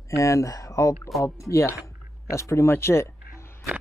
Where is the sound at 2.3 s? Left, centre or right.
Left.